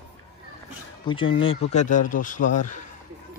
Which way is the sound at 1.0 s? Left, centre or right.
Centre.